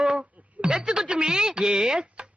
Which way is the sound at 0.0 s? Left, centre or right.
Right.